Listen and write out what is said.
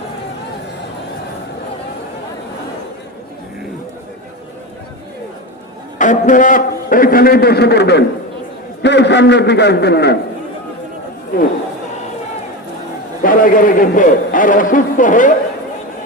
আপনারা ওইখানেই বসে পড়বেন, কেউ সামনের দিকে আসবেন না। কারাগারে গেছে আর অসুস্থ হয়ে।